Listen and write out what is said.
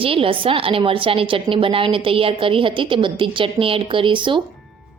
જે લસણ અને મરચાંની ચટણી બનાવીને તૈયાર કરી હતી તે બધી જ ચટણી એડ કરીશું.